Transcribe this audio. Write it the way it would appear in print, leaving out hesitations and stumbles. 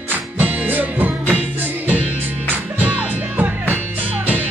My everything.